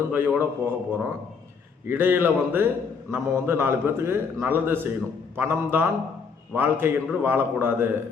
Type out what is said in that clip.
கையோடு போக போகிறோம். இடையில் வந்து நம்ம வந்து 4 பேர்த்துக்கு நல்லது செய்யணும். பணம் தான் வாழ்க்கை என்று வாழக்கூடாது.